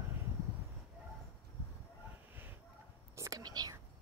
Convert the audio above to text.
He's coming there.